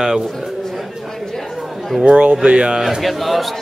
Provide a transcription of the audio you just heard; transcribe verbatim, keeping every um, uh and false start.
Uh, the world, the uh, Get lost.